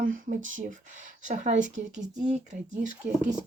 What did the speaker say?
мечів, шахрайські якісь дії, крадіжки, якісь.